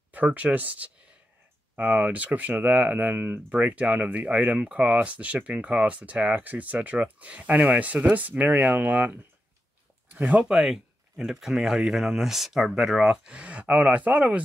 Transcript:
Purchased, description of that, and then breakdown of the item cost, the shipping cost, the tax, etc. Anyway, so this Marianne lot, I hope I end up coming out even on this, or better off. I don't know. I thought I was